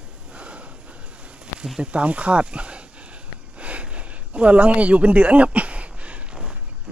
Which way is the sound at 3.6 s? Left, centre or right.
Right.